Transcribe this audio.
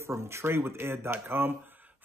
From tradewithed.com.